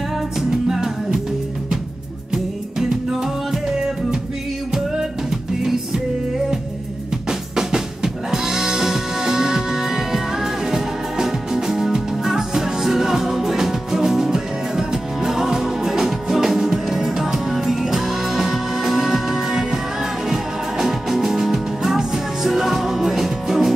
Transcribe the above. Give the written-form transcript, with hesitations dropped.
Doubts in my head, hanging on every word that they said. Well, I'm such a long way from where I, long way from where I wanna be. I'm such a long way from.